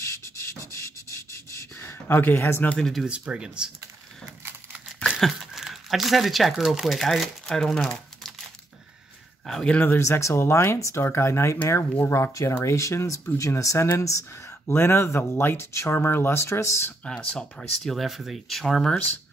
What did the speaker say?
Okay, it has nothing to do with Spriggans. I just had to check real quick. I don't know. We get another Zexal Alliance, Dark Eye Nightmare, War Rock Generations, Bujin Ascendance, Lena, the Light Charmer Lustrous. So I'll probably steal that for the Charmers.